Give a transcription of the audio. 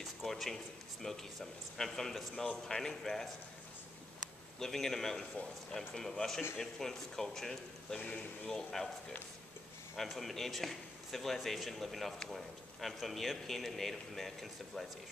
Scorching, smoky summers. I'm from the smell of pine and grass, living in a mountain forest. I'm from a Russian-influenced culture living in the rural outskirts. I'm from an ancient civilization living off the land. I'm from European and Native American civilization.